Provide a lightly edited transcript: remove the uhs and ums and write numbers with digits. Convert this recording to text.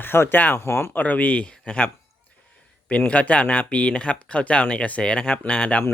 ข้าวเจ้าหอมอรวีนะครับ เป็นข้าวเจ้านาปีนะครับข้าวเจ้าในกระแสนะครับ นาดำ